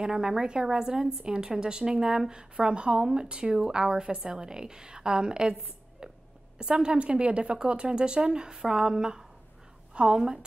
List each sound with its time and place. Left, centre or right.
0.0 s a woman's voice: centre